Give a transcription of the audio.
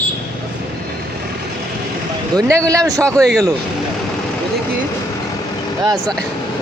ধন্যা করলে আমি শখ হয়ে গেল। কি? আচ্ছা।